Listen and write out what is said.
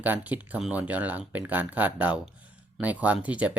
การคิดคำนวณย้อนหลังเป็นการคาดเดา ในความที่จะ